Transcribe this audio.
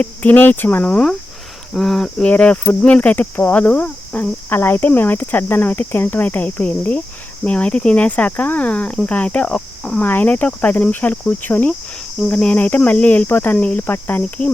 తినేయచ్చు మనము, వేరే ఫుడ్ మీదకైతే పోదు. అలా అయితే మేమైతే చద్దన్నం అయితే తినటం అయితే అయిపోయింది. మేమైతే తినేసాక ఇంకా అయితే మా ఆయన అయితే ఒక 10 నిమిషాలు కూర్చొని ఇంకా నేనైతే మళ్ళీ వెళ్ళిపోతాను నీళ్ళు పట్టడానికి.